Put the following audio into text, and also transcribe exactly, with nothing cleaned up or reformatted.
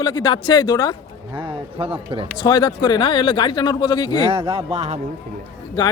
এগুলো কি দাঁতছে এই দোড়া? হ্যাঁ, ছ দাঁত করে। ছয় দাঁত করে না? এগুলো গাড়ি টানার উপযোগী কি? হ্যাঁ, গা বাহা বলছিল। গাড়ি।